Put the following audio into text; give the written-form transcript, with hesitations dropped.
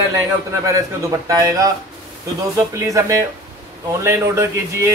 लहंगा उतना प्यारा इसका दुपट्टा आएगा। तो दोस्तों प्लीज हमें ऑनलाइन ऑर्डर कीजिए।